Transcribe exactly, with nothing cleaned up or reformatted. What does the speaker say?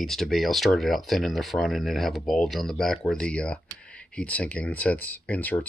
Needs to be. I'll start it out thin in the front and then have a bulge on the back where the uh, heatsink inserts, inserts.